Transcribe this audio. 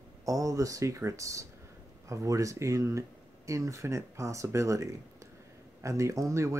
All the secrets of what is in infinite possibility. And the only way